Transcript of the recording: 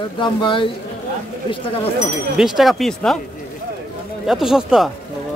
দাম ভাই 20 টাকা। 20 টাকা পিস না? এত সস্তা?